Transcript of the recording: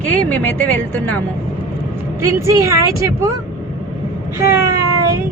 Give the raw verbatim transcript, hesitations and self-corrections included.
మేమైతే వెళ్తున్నాము. Princi, hi చెప్పు. హాయ్.